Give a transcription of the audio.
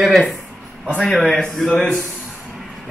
です。まさひろです。ゆうたです。